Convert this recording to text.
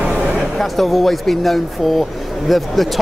Kastov have always been known for the top